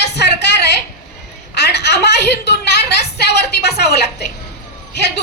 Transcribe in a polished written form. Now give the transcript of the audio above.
सरकार आहे आणि आम्हा हिंदूंना रस्त्यावरती बसावं लागतंय. हे.